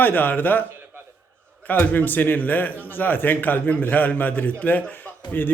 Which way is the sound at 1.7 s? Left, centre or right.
Left.